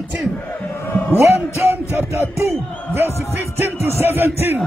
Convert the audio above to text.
1 John chapter 2 verse 15 to 17.